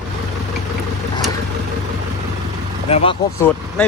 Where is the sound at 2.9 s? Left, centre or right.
Centre.